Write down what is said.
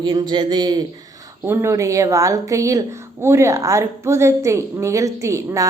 உன்னுடைய வாழ்க்கையில் ஒரு அற்புதத்தை நிகழ்த்தி.